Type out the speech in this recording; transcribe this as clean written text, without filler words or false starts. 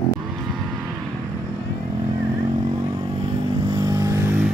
(no speech)